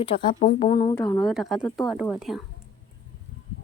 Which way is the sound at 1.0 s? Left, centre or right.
Centre.